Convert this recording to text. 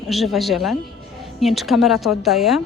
Żywa zieleń. Nie wiem, czy kamera to oddaje.